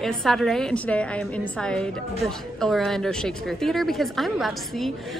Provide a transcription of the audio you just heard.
It's Saturday and today I am inside the Orlando Shakespeare Theater because I'm about to see